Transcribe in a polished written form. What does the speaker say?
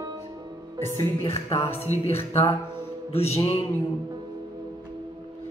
É se libertar do gênio.